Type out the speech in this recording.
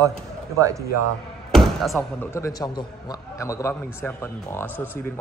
Rồi, như vậy thì đã xong phần nội thất bên trong rồi đúng không ạ? Em mời các bác mình xem phần vỏ sơ si bên ngoài.